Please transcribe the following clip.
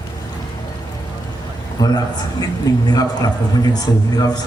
ขอละสักนิดหนึ่งนะครับกลับขอบคุณอย่างสูงนะครับ